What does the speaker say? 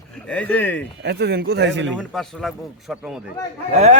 এই যে এতদিন কোথায় ছিলি? 500 লাগবো শর্টের মধ্যে।